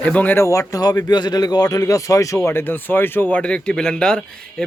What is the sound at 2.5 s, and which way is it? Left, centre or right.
Speech, left.